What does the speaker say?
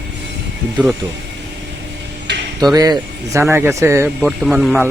দ্রুত। তবে জানা গেছে বর্তমান।